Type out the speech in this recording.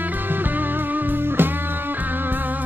(no speech)